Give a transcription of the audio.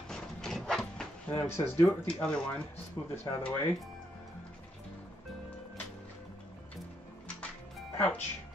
And then it says do it with the other one. Let's move this out of the way. Ouch.